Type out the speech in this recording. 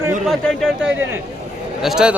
28 ಹೇಳ್ತಾ ಇದ್ದೀನಿ. ಎಷ್ಟಾಯ್ತು?